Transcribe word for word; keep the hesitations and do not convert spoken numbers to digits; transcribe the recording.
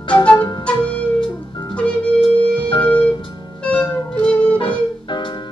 (no speech)